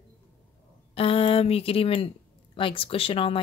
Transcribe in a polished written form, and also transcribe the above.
You could even like squish it on